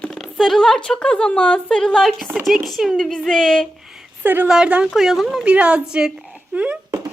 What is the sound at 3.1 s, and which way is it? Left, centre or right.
Speech, centre.